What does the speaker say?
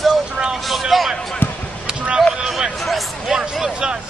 Switch around, go the other way. Switch around, go the other way. Corner, flip side.